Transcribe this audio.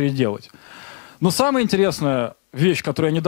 Делать. Но самая интересная вещь, которую я недавно